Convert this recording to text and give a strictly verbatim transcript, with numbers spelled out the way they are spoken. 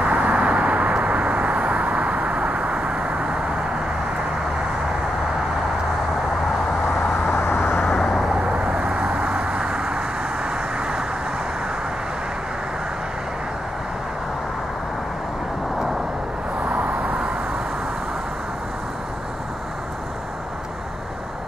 (no speech)